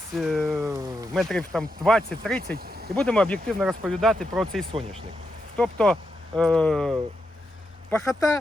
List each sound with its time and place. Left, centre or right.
0.2 s speech: centre
0.6 s a sound: centre
1.1 s speech: centre
2.6 s speech: right
2.9 s speech: centre